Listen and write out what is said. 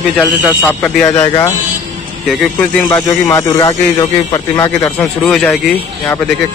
भी जल्द से जल्द साफ कर दिया जाएगा, क्योंकि कुछ दिन बाद जो कि माँ दुर्गा की जो कि प्रतिमा के दर्शन शुरू हो जाएगी। यहाँ पे देखिए।